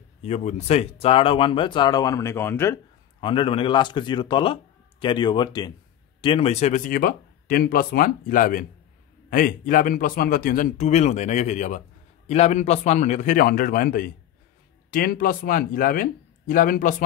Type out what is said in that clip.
यो बुझ्नुहोस् है। चारवटा वान भयो, चारवटा वान भनेको 100, 100 भनेको लास्टको जिरो तल, क्यारी ओभर 10। 10 भइसकेपछि के भयो? 10 प्लस 1 11 है। 11 प्लस 1 कति हुन्छ नि? 12 हुँदैन कि फेरि। अब 11 प्लस 1 भनेको त फेरि 100 भयो नि त। 10 plus 1 11, 11 plus.